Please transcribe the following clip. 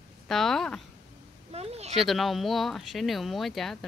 Tau. Saib tus no muab, saib nws muab cas.